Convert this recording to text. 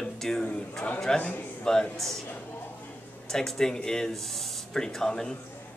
Do drunk driving, but texting is pretty common.